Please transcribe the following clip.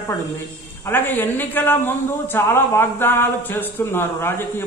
ఏర్పడింది. అలాగే ఎన్నికల ముందు చాలా వాగ్దానాలు చేస్తున్నారు రాజకీయ.